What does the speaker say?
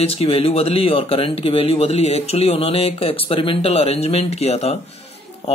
की वैल्यू बदली और करंट की वैल्यू बदली। एक्चुअली उन्होंने एक एक्सपेरिमेंटल अरेंजमेंट किया था।